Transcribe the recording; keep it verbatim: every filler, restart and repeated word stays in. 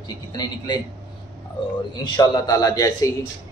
कितने निकले और इंशाअल्लाह ताला जैसे ही।